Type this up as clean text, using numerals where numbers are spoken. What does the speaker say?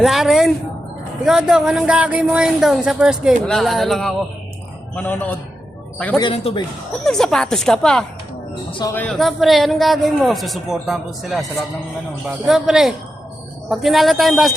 Wala rin. Ikaw, Dong, anong gagawin mo ngayon, Dong, sa first game? Wala, ano lang ako. Manonood. Tagabigay ng tubig. Ba't nagsapatos ka pa? Mas okay yun. Ikaw, pre, anong gagawin mo? Susuportahan ko sila sa lahat ng ano, bagay. Ikaw, pre, pag tinalo tayong basketball,